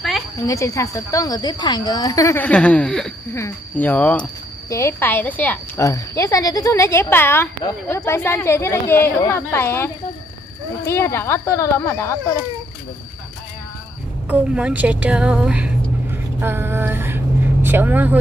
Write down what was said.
Người chỉ thả sập tông người tứ thành cơ. Nhỏ. Chế bài đó chứ ạ. Chế sang chế tôi này chế bài à. Ừ bài sang chế thế là chế mà bài. Tí đã tôi nó lắm mà đã tôi đây. Cô muốn chế đâu.小妹。